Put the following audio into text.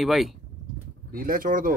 भाई। ढीला छोड़ दो।